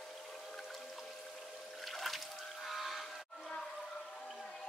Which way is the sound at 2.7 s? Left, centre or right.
Centre.